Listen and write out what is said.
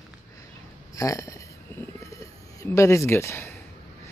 But it's good.